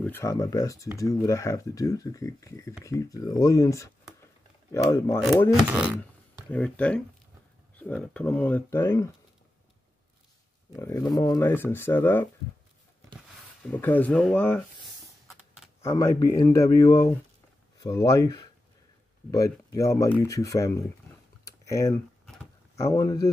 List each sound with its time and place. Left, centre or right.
0.0 s speech: centre
5.2 s speech: centre
8.1 s speech: centre
10.8 s speech: centre
13.7 s speech: centre
15.2 s a sound: centre
15.8 s speech: centre
22.2 s a sound: centre